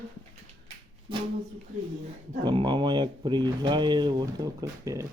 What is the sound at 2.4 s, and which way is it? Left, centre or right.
Speech, centre.